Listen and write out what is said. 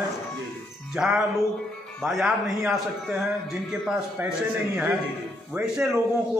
जहाँ लोग बाजार नहीं आ सकते हैं, जिनके पास पैसे नहीं हैं, वैसे लोगों को।